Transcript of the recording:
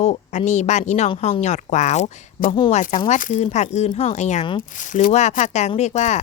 อันนี้บ้านอี่น้องฮ้องยอดกวาว บ่ฮู้ว่าจังหวัดอื่นภาคอื่นฮ้องอะหยัง หรือว่าภาคกลางเรียกว่า